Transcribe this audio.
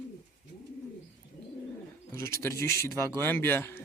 Także 42 gołębie.